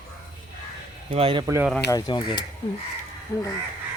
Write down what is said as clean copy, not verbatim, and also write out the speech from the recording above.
ഈ വൈരപ്പള്ളി ഒരെണ്ണം കഴിച്ചു നോക്കിയത്. ഉണ്ട്.